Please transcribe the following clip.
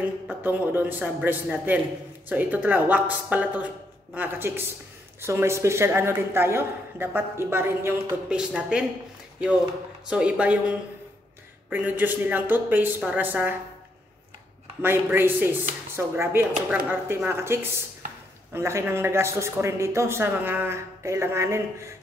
Patungo doon sa brace natin. So ito talaga, wax pala to mga kachiks. So may special ano din tayo. Dapat iba rin yung toothpaste natin. So iba yung produce nilang toothpaste para sa may braces. So grabe, ang sobrang arte mga kachiks. Ang laki ng nagastos ko rin dito sa mga kailanganin.